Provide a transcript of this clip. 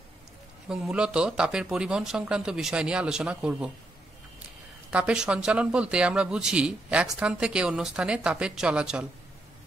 এবং মূলত তাপের পরিবহন সংক্রান্ত বিষয় নিয়ে আলোচনা করব। তাপের সঞ্চালন বলতে আমরা বুঝি এক স্থান থেকে অন্য স্থানে তাপের চলাচল।